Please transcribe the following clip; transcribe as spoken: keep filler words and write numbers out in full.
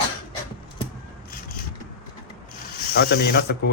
เขาจะมีน็อตสกรู